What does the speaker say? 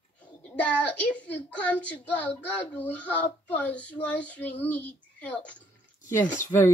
That if we come to God, God will help us once we need help. Yes, very.